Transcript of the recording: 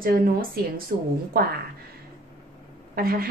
เจอโน้ตเสียงสูงกว่า บรรทัด